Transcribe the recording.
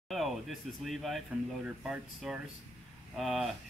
Hello, this is Levi from Loader Parts Source.